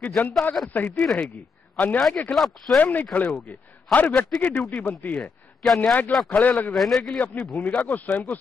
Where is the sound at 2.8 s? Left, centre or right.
Left.